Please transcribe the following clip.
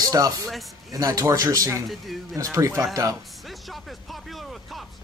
Stuff in that torture scene. It was pretty fucked up. This shop is popular with cops.